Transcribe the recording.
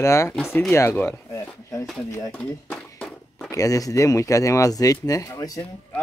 Incendiar agora. É, começar a incendiar aqui. Porque às vezes dê muito, que ela tem um azeite, né?